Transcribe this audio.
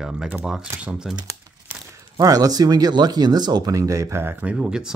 A mega box or something. All right, let's see if we can get lucky in this opening day pack. Maybe we'll get